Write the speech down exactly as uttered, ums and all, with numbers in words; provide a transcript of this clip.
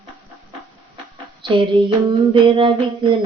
செறியும் பிறவிக்கு.